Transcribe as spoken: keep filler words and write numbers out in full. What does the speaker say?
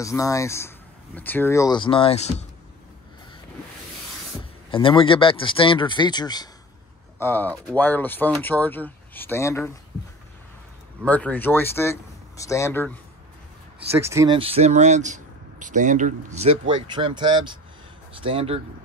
Is nice. Material is nice. And then we get back to standard features. Uh, wireless phone charger, standard. Mercury joystick, standard. sixteen inch Simrads, standard. Zip wake trim tabs, standard.